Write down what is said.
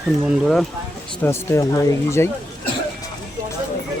বন্ধুরা, আস্তে আস্তে আমরা এগিয়ে যাই।